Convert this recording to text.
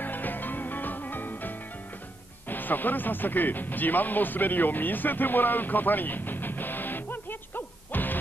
そこで早速自慢の滑りを見せてもらうことに。